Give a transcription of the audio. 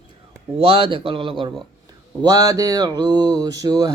ওয়াদ কলকল করব। ওয়াদউ।